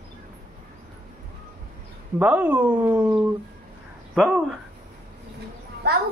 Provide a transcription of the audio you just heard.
बाऊ बाऊ. बाबू.